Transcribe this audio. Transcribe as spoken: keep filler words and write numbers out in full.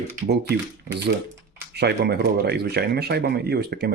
Болтів з шайбами гровера і звичайними шайбами, і ось такими.